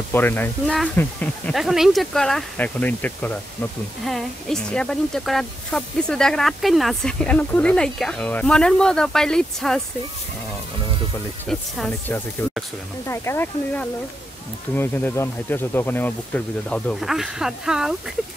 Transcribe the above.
পরে নাই? না, এখন ইনটেক করা। এখনো ইনটেক করা নতুন। হ্যাঁ, আবার ইনটেক করা সবকিছু দেখার আটকাই না আছে, কেন খুলি নাই কা। মনের মতো পাইলে ইচ্ছা আছে। মনের মতো পাইলে ইচ্ছা আছে, মানে ইচ্ছা আছে। কেউ দেখছো কেন? ঢাকা এখনই ভালো। তুমি ওইখান থেকে যখন হাইতে আসো তখন আমার বুকটার ভিতরে ধাউ ধাউ করতেছে। ধাউ।